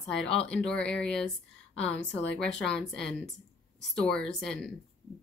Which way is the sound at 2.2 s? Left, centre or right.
Left.